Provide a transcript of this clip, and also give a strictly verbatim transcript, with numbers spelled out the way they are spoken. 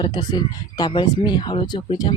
करत असेल. त्यावेळेस मी हळू झोपडीच्या.